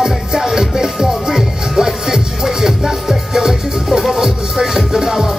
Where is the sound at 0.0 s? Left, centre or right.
Centre.